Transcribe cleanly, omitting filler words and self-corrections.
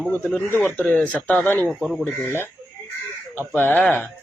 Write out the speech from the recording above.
சமூகத்திலிருந்து ஒருத்தர் செத்தாதான் நீங்கள் குரல் கொடுப்பீங்களா? அப்போ.